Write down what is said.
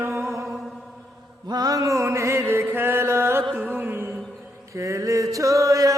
ভাঙনের খেলা তুমি খেলেছ।